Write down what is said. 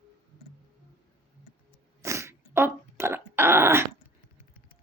Hoppala. Ah.